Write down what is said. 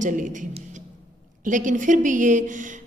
चली थी। लेकिन फिर भी ये